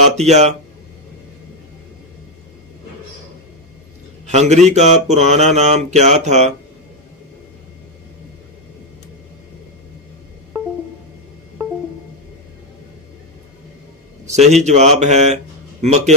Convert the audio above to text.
Hungary का पुराना नाम क्या था? सही जवाब है।